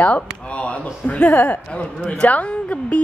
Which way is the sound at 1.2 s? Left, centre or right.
Left.